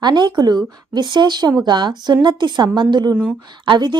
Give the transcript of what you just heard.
అనేకులు విశేషముగా సున్నతి సంబంధులును.